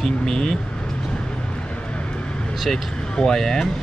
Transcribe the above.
Me check who I am.